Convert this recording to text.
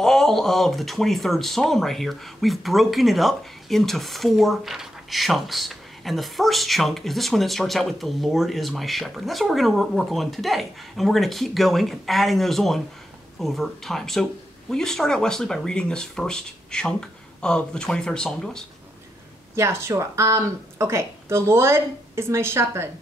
All of the 23rd Psalm right here, we've broken it up into four chunks. And the first chunk is this one that starts out with the Lord is my shepherd. And that's what we're going to work on today. And we're going to keep going and adding those on over time. So will you start out, Weslie, by reading this first chunk of the 23rd Psalm to us? Yeah, sure. Okay. The Lord is my shepherd.